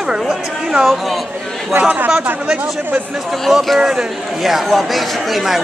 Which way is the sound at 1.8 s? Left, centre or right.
Right.